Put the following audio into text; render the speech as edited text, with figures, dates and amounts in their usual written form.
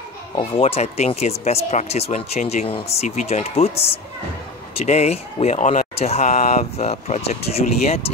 of what I think is best practice when changing CV joint boots. Today, we are honored to have Project Juliet.